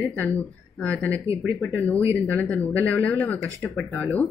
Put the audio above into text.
தனக்கு எப்படிப்பட்ட நோய் இருந்தாலும், தன் உடல் அளவில் அவன் கஷ்டப்பட்டாலும்.